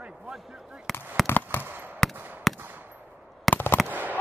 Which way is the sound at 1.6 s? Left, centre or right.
Right.